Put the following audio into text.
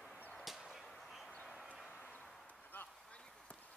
Εδώ.